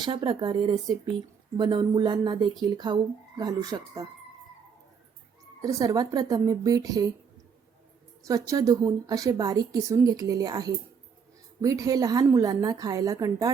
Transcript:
अशा प्रकारे रेसिपी बनवून मुलांना देखील खाऊ घालू शकता. तर सर्वात प्रथम मी बीट हे स्वच्छ धुवून असे बारीक किसून घेतलेले आहेत. बीट हे लहान मुलांना खायला कंटाळा.